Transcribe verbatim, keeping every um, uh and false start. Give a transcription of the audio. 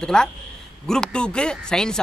Group டூக்கு science.